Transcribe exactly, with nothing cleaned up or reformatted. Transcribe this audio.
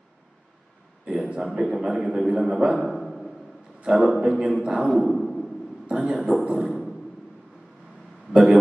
Ya, sampai kemarin kita bilang apa? Kalau pengen tahu, tanya dokter. Bagaimana?